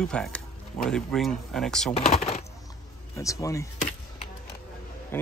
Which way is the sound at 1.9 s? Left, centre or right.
Centre.